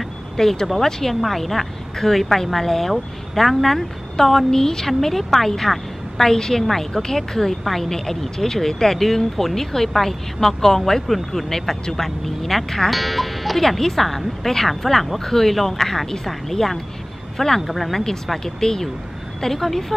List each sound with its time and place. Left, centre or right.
0.4 s speech: centre
1.2 s speech: centre
18.4 s speech: centre